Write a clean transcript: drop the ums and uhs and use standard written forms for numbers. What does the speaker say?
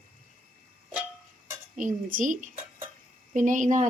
ഇഞ്ചി, പിന്നെ ഈ